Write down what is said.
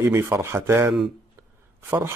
فرحتان، فرحة.